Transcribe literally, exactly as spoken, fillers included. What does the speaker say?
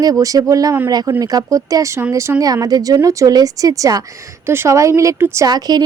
বসে পড়লাম আমরা এখন মেকআপ করতে, আর সঙ্গে সঙ্গে আমাদের জন্য চলে এসছে চা। তো সবাই মিলে একটু চা খেয়ে।